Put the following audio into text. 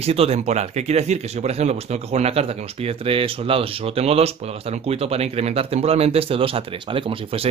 Éxito temporal. ¿Qué quiere decir? Que si yo, por ejemplo, pues tengo que jugar una carta que nos pide 3 soldados y solo tengo 2, puedo gastar un cubito para incrementar temporalmente este 2 a 3, ¿vale? Como si fuese